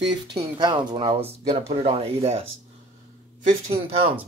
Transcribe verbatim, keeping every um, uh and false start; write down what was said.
fifteen pounds when I was gonna put it on eight S. fifteen pounds.